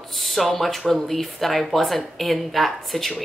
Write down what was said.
So much relief that I wasn't in that situation.